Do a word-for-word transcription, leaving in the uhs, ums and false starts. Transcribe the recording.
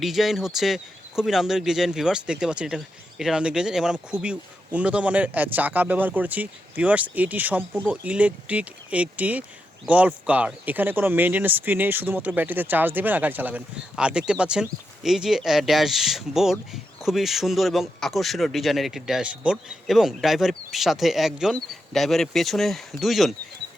Design হচ্ছে খুবই নান্দনিক ডিজাইন ভিউয়ার্স, দেখতে পাচ্ছেন এটা এটা নান্দনিক ডিজাইন এবং আমরা খুবই উন্নত মানের আহ, চাকা ব্যবহার করেছি। ভিউয়ার্স, এটি সম্পূর্ণ ইলেকট্রিক একটি গলফ কার। এখানে কোনো মেনটেন্যান্স ফি নেই, শুধুমাত্র ব্যাটারিতে চার্জ দেবেন আর গাড়ি চালাবেন। আর দেখতে পাচ্ছেন এই যে ড্যাশবোর্ড, খুবই সুন্দর এবং আকর্ষণীয় ডিজাইনের একটি ড্যাশবোর্ড এবং ড্রাইভারের সাথে একজন, ড্রাইভারের পেছনে দুইজন।